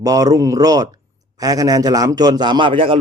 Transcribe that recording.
บอรุ่งโรจน์แพ้คะแนนฉลามชนสามารถพยัคฆ์